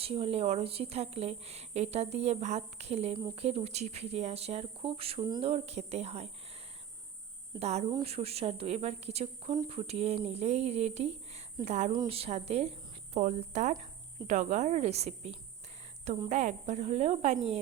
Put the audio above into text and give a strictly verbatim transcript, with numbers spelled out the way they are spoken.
হলে, অরুচি থাকলে এটা দিয়ে ভাত খেলে মুখে রুচি ফিরে আসে আর খুব সুন্দর খেতে হয়, দারুণ সুস্বাদু। এবার কিছুক্ষণ ফুটিয়ে নিলেই রেডি দারুণ স্বাদের পলতার ডগার রেসিপি। তোমরা একবার হলেও বানিয়ে।